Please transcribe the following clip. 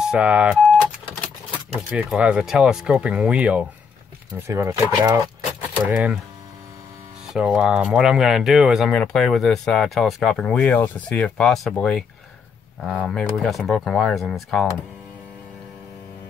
This vehicle has a telescoping wheel. You can see when I take it out, put it in. So what I'm going to do is I'm going to play with this telescoping wheel to see if possibly maybe we got some broken wires in this column.